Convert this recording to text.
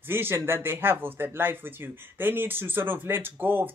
vision that they have of that life with you. They need to sort of let go of.